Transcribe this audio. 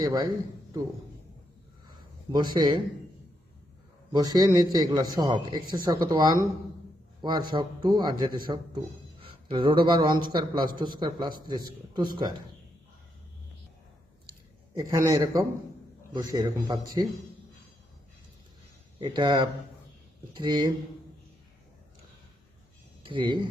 By two বসিয়ে নিচে এগুলো সহগ, এক্সের সহগ কত? ওয়ান, ওয়াই সহগ টু আর জেডের সহগ টু। তাহলে root over one square plus two square plus three square, two square. এখানে এরকম বসে এরকম পাচ্ছি। এটা থ্রি থ্রি।